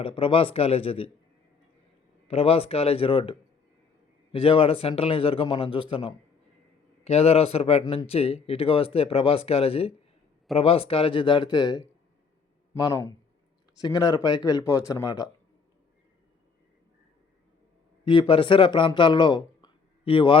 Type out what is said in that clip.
Prabhas college అది. Prabhas college road, Vijayawada central నియోజకవర్గం మనం చూస్తున్నాం. కేదారేశ్వరపేట నుంచి ఇటుక వస్తే ప్రభాస్ కాలేజీ, ప్రభాస్ కాలేజీ దాటితే మనం సింగ్నగర్ పైకి వెళ్ళిపోవచ్చు అన్నమాట. ఈ పరిసర ప్రాంతాల్లో ఈ.